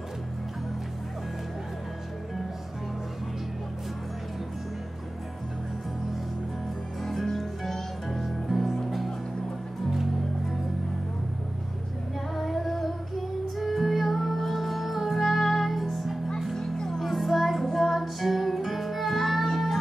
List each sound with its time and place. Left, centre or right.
7.0 s music: centre
12.4 s female singing: centre
13.6 s music: centre
16.5 s music: centre
17.0 s music: centre